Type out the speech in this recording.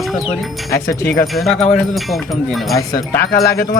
করি। আচ্ছা ঠিক আছে। টাকা পয়সা তো কম টম দিয়ে নেবো। আচ্ছা টাকা লাগে তোমার।